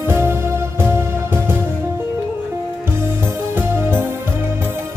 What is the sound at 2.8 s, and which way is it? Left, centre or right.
Music, right.